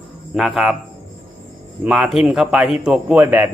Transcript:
นะครับ มาทิ่มเข้าไปที่ตัวกล้วยแบบ